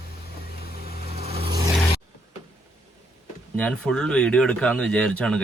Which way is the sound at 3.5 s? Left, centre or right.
Centre.